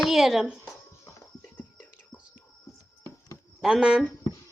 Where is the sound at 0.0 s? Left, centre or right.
Centre.